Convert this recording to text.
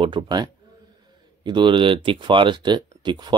போட்டிருப்பேன். இது ஒரு திக் ஃபாரஸ்ட்டு. திக்.